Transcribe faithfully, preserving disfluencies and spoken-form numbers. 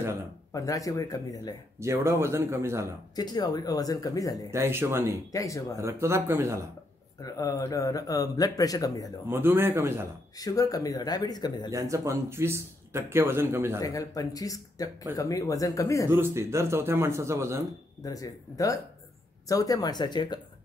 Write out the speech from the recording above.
झालं. पंधराशे वयर कमी झाले. जेवढं वजन कमी झालं तितले वजन कमी झाले. त्या हिशोबाने त्या हिशोबाने रक्तदाब कमी झाला, ब्लड प्रेशर कमी झालं, मधुमेह कमी झाला, शुगर कमी झालं, डायबिटीज कमी झाले. ज्यांचं पंचवीस टक्के वजन कमी झालं, त्यांना पंचवीस टक्के कमी वजन कमी झाले. दुरुस्ती, दर चौथ्या माणसाचं वजन दर दर चौथ्या माणसाचे.